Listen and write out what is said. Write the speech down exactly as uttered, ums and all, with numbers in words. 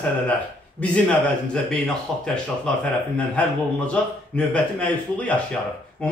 Məsələlər bizim əvəzimizə beynəlxalq təşkilatlar tərəfindən həll olunacaq, növbəti məyusluğu yaşayarıq.